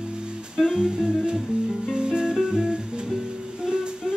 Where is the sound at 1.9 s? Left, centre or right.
Right.